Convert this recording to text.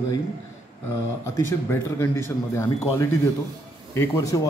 जाईल. अतिशय बेटर कंडिशनमध्ये आम्ही क्वालिटी देतो. एक वर्ष.